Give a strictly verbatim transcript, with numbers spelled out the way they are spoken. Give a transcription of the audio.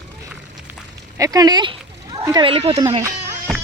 ఎక్కండి, ఇంకా వెళ్ళిపోతున్నాం ఇక.